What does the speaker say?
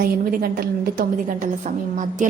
8 గంటల నుండి 9 గంటల సమయం మధ్య.